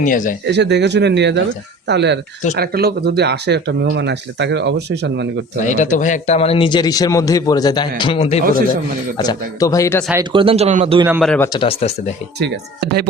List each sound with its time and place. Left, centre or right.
0.0 s a man's voice: left
0.4 s speech: right
5.6 s a man's voice: left; by 10.1 s centre
10.1 s speech: centre
11.0 s a man's voice: centre
11.4 s a man's voice: centre
12.4 s speech: right